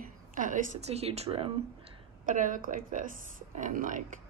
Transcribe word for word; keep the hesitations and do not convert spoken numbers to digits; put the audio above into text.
At least it's a huge room, but I look like this and like